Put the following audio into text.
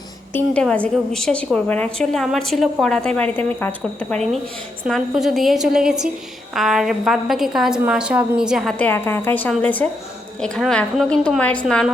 3টে বাজে, কেউ বিশ্বাসই করবে না। অ্যাকচুয়ালি আমার ছিল পড়া, তাই বাড়িতে আমি কাজ করতে পারিনি। স্নান পুজো দিয়ে চলে গেছি, আর বাদবাকি কাজ মা সব নিজে হাতে একা একাই সামলেছে। এখানেও এখনও কিন্তু মায়ের স্নান।